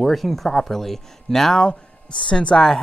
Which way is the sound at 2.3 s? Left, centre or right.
Left.